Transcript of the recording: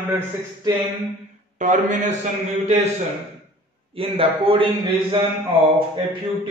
116 termination mutation in the coding region of FUT.